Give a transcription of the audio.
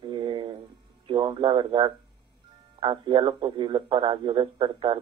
Yo la verdad hacía lo posible para yo despertar.